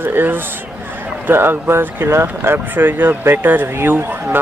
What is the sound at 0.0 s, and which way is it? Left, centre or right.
Speech, right.